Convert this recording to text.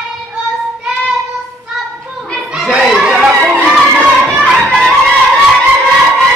الأستاذ الصبور. جيد، سأقوم.